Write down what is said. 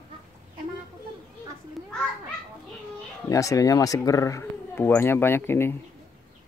Ini hasilnya masih seger, buahnya banyak ini.